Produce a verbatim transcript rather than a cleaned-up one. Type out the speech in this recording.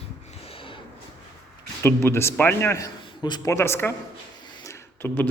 Тут буде спальня господарська. Тут буде.